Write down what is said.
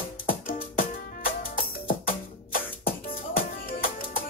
(no speech)